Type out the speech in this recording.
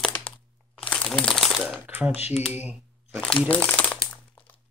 I think it's the crunchy fajitas.